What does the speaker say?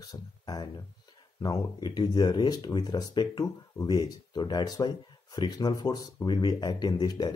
And now it is a rest with respect to wedge, so that's why frictional force will be act in this direction.